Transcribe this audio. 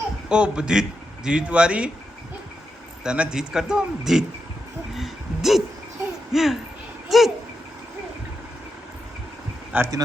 ઓ ધીત ધીત વાળી, તને ધીત કર દો આમ, ધીત ધીત ધીત. આરતીનો.